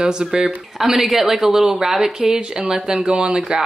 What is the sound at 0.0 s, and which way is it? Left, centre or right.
Speech, right.